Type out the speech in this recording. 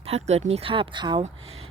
ถ้าเกิดมีคราบขาว